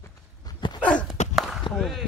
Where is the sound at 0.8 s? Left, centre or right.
Centre.